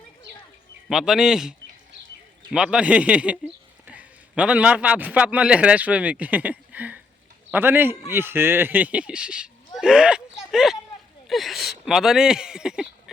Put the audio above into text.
মাতানি মাতানি মাতানি মার পাত পাত মারলে রেশ প্রেমিক মাতানি ইহে মাতানি।